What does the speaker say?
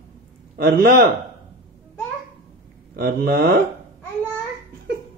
Arna, Arna.